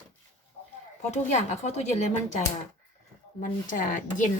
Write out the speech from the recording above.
เพราะทุกอย่างเอาเข้าตู้เย็นแล้วมันจะเย็น